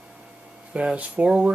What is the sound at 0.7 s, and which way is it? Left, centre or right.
Speech, right.